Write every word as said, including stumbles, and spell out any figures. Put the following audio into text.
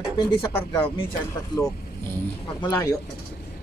Depende sa karga, minsan tatlo. Mm. Pag malayo, tatlo.